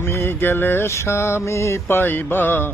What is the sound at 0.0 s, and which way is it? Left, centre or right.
Mantra, left.